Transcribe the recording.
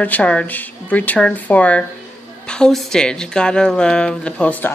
Charge, return for postage. Gotta love the post